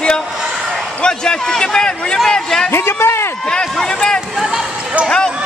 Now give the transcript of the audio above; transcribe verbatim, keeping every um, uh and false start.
Come on, Jazz, get your man. Where your man, Jazz? Get your man! Jazz, where your man? Help!